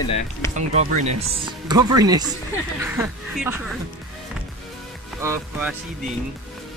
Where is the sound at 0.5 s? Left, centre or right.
Right.